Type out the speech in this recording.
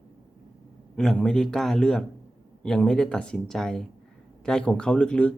ยังไม่ได้กล้าเลือก ยังไม่ได้ตัดสินใจ ใจของเขาลึกๆ